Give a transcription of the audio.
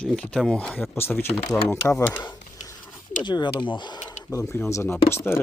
Dzięki temu, jak postawicie wirtualną kawę, będzie wiadomo, będą pieniądze na boostery.